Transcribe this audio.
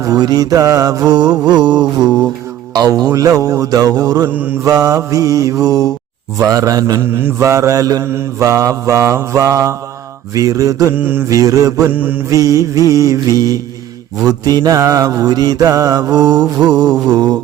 വുരിദ വു വു വു ഔലൗ ദൗറുൻ വാ വി വു വറനുൻ വറലുൻ വാ വാ വാ വിറുദുൻ വിറുബുൻ V V V വുതിന വുരിദ വു വു വു.